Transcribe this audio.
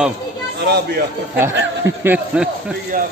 Arabia.